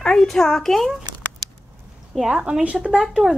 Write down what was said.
Are you talking? Yeah, let me shut the back door.